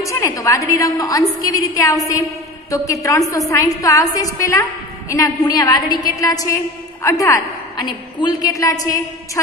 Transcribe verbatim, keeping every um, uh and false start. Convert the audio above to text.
છે ને, તો વાદળી રંગનો અંશ કેવી રીતે આવશે? તો કે ત્રણસો સાહીઠ તો આવશે જ પેલા, એના ગુણ્યા વાદળી કેટલા છે? અઢાર, અને કુલ કેટલા છે?